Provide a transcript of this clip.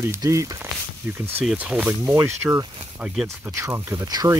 Pretty deep. You can see it's holding moisture against the trunk of the tree.